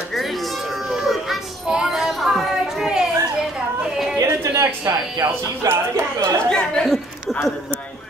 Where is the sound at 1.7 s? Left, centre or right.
Centre.